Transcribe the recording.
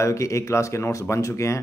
Bio की एक class के नोट्स बन चुके हैं।